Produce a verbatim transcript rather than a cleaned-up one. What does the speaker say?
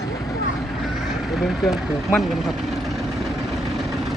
ไปเบิ่งเครื่องปลูกมันกันครับ